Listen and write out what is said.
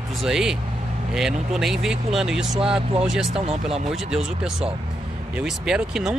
Aí, não tô nem veiculando isso à atual gestão não, pelo amor de Deus, viu, pessoal? Eu espero que não.